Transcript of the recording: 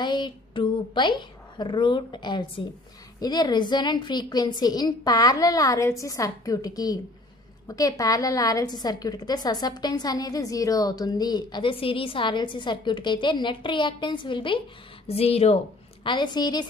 By 2 pi root LC. ఇది resonant frequency in parallel RLC సర్క్యూట్కి. Okay, parallel RLC సర్క్యూట్కి అయితే susceptance అనేది zero అవుతుంది. అదే సిరీస్ ఆర్ఎల్సి సర్క్యూట్కి అయితే net reactance will be zero. అదే సిరీస్